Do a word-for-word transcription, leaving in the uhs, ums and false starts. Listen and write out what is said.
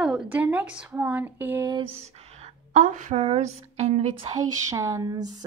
So the next one is offers, invitations.